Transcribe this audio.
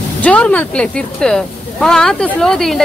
ಜೋರ್ ಮಲ್ಪ್ಲೆ ತಿರ್ತ್ ಆತ ಸ್ಲೋ ದಿಂಡ.